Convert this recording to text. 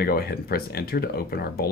Go ahead and press enter to open our